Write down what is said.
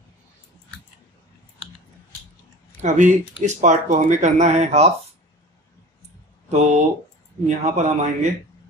अभी इस पार्ट को हमें करना है हाफ, तो यहाँ पर हम आएंगे।